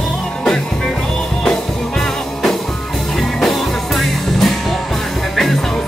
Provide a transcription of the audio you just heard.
มันไปรอผู้บ่าว ขี่มอเตอร์ไซค์ออกบ้านแต่เช้า